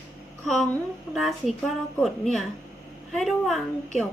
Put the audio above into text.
ของราศีกรกฎเนี่ย ให้ระวังเกี่ยว